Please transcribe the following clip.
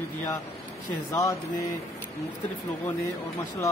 दिया, शहजाद ने, मुख्तलिफ लोगों ने और माशाअल्लाह।